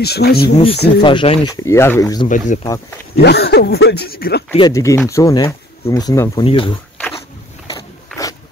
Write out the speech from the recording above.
Die mussten wahrscheinlich. Ja, wir sind bei diesem Park. Ja, wollte ich gerade. Digga, die gehen so, ne? Wir mussten dann von hier so.